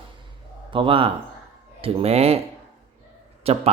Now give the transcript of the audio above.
เพราะว่าถึงแม้ จะปรับ